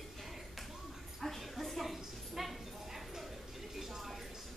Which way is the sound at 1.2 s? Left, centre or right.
Centre.